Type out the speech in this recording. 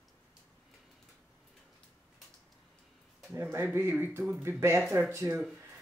Yeah, maybe it would be better to